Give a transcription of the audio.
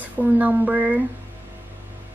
Phone number.